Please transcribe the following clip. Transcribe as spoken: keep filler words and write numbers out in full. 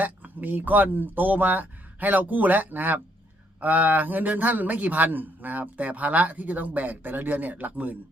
มีก้อนโตมาให้เรากู้แล้วนะครับ เอ่อเงินเดือนท่านไม่กี่พันนะครับ แต่ภาระที่จะต้องแบกแต่ละเดือนเนี่ยหลักหมื่น